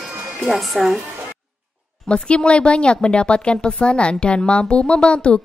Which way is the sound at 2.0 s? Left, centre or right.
Left.